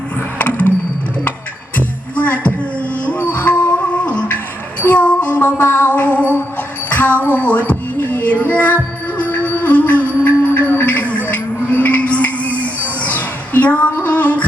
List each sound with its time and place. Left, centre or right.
1.7 s music: left
13.0 s a sound: left
13.9 s music: left